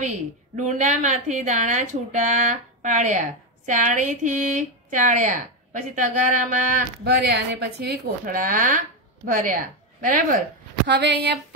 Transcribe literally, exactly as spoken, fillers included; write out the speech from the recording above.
ડુંડામાંથી દાણા છૂટા પાડ્યા, ચાળીથી ચાળ્યા, પછી તગારામાં ભર્યા અને પછી કોથળા ભર્યા. બરાબર? હવે અહીંયા.